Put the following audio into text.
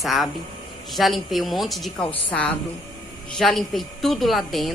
Sabe? Já limpei um monte de calçado, já limpei tudo lá dentro.